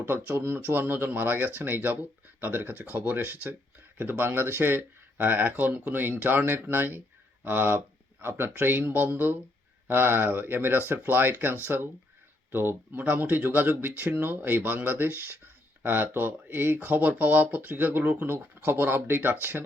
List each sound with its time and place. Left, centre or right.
0.0 s speech: right